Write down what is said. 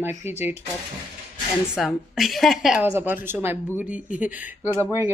My PJ top and some I was about to show my booty because I'm wearing